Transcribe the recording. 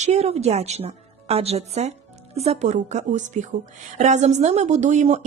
Щиро вдячна, адже це запорука успіху. Разом з ними будуємо.